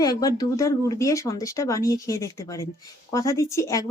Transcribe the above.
একবার দুধ আর গুড় দিয়ে সন্দেশটা বানিয়ে খেয়ে দেখতে পারেন। কথা দিচ্ছি।